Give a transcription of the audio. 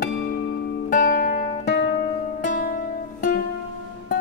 (no speech)